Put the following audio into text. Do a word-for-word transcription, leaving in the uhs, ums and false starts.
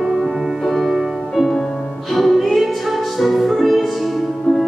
Only a touch that frees you.